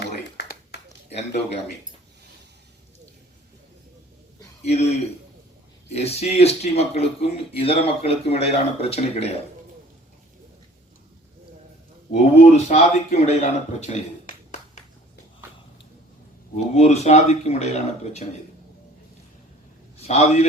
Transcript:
முறை எண்டோகாமி. இது SC ST மக்களுக்கும் இதர மக்களுக்கும் இடையிலான பிரச்சனை கிடையாது. ஒவ்வொரு சாதிக்கும் இடையிலான பிரச்சனை இது. ஒவ்வொரு சாதிக்கும் இடையிலான பிரச்சனை இது. சாதியிலே.